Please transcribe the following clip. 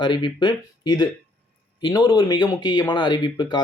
அறிவிப்பு இது. இன்னொரு ஒரு மிக முக்கியமான அறிவிப்பு.